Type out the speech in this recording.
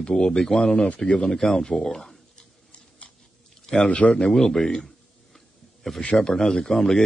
Will be quite enough to give an account for. And it certainly will be. If a shepherd has a congregation.